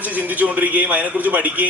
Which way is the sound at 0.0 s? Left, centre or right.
Right.